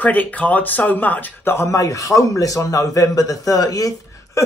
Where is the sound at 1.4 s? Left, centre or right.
Left.